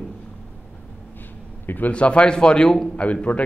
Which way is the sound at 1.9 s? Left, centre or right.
Left.